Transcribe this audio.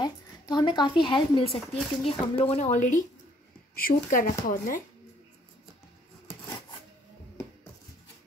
तो हमें काफ़ी हेल्प मिल सकती है क्योंकि हम लोगों ने ऑलरेडी शूट कर रखा होता है।